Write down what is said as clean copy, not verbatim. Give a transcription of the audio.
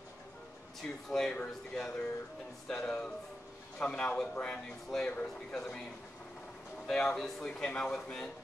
two flavors together instead of coming out with brand new flavors, because I mean, they obviously came out with mint.